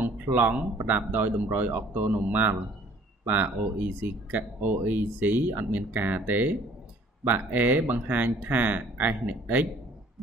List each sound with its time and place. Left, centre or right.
0.0 s speech: right